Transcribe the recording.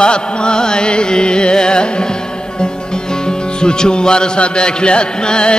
Atma. Suçun varsa bekletme.